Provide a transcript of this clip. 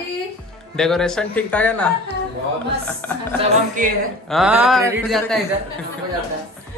Decoration ठीक ठाक है ना? सब हम किए हैं। हाँ, क्रेडिट जाता है इधर, हमको जाता है।